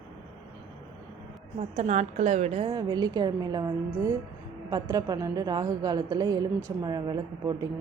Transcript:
மற்ற நாட்களை விட வெள்ளிக்கிழமையில வந்து 10:30 12 ராகு காலத்தில் எலுமிச்சம்பழம் விளக்கு போட்டிங்கன்னா.